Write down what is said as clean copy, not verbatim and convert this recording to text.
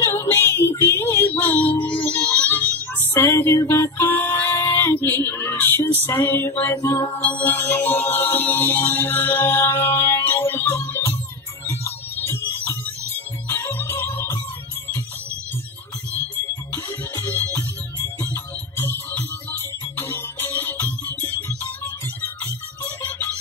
मे देवा सर्वकार्येषु सर्वदा।